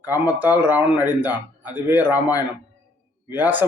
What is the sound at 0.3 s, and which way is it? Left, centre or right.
Speech, centre.